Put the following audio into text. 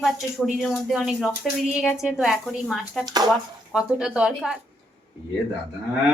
পাচ্ছ শরীরের মধ্যে অনেক রক্ত বেরিয়ে গেছে, তো এখন এই মাছটা খাওয়া কতটা দরকার। ইয়ে দাদা।